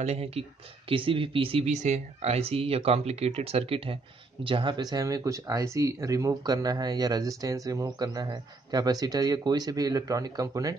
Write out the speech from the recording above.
वाले हैं कि किसी भी पीसीबी से आईसी या कॉम्प्लिकेटेड सर्किट है जहाँ पे से हमें कुछ आईसी रिमूव करना है या रेजिस्टेंस रिमूव करना है, कैपेसिटर या कोई से भी इलेक्ट्रॉनिक कंपोनेंट।